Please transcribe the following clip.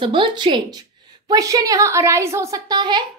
Change. Question यहां arise हो सकता है।